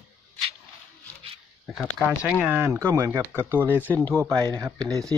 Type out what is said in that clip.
นะครับการใช้งานก็เหมือนกับตัวเรซินทั่วไปนะครับเป็นเรซิ